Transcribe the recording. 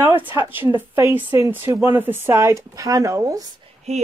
Now attaching the facing to one of the side panels here.